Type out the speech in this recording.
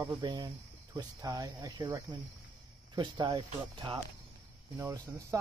Rubber band, twist tie. Actually, I recommend twist tie for up top. You notice on the